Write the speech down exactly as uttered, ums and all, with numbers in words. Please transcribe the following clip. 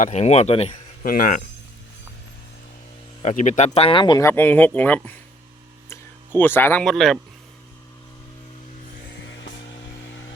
ตัดแหงงัวตัวนี้นั่นน่ะ อาจจะไปตัดฟังทั้งหมดครับองหกครับ คู่สาทั้งหมดเลยครับ